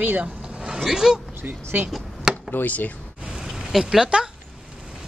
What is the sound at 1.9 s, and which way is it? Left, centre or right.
Chop, centre.